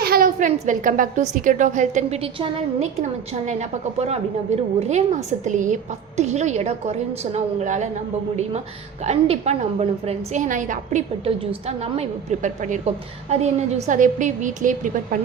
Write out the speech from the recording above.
Hello friends, welcome back to Secret of Health and Beauty channel. இன்றைக்கி நம்ம சேனலில் என்ன பார்க்க போகிறோம் அப்படின்னா, வெறும் ஒரே மாதத்துலேயே 10 கிலோ எடை குறையும்னு சொன்னால் உங்களால் நம்ப முடியுமா? கண்டிப்பாக நம்பணும் ஃப்ரெண்ட்ஸ். ஏன்னா இது அப்படிப்பட்ட ஜூஸ் தான் நம்ம இப்போ ப்ரிப்பேர் பண்ணியிருக்கோம். அது என்ன ஜூஸ், அதை எப்படி வீட்டிலேயே ப்ரிப்பேர் பண்ணி